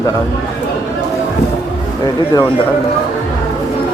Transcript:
Daan. Pwede, 200.